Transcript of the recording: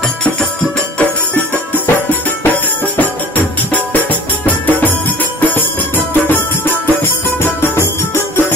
(no speech)